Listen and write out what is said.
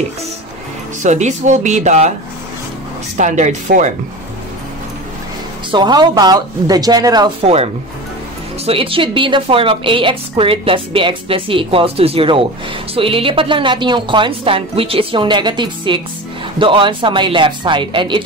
6. So this will be the standard form. So how about the general form? So it should be in the form of ax squared plus bx plus c equals to 0. So ililipat lang natin yung constant, which is yung negative 6, doon sa my left side. And it